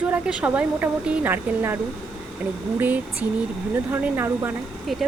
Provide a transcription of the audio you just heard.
পুজোর আগে সবাই মোটামুটি নারকেল নাড়ু, মানে গুড়ের, চিনির বিভিন্ন ধরনের নাড়ু বানায়। তো এটা।